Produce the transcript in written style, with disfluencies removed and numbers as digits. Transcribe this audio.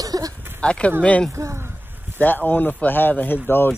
I commend that owner for having his dogs.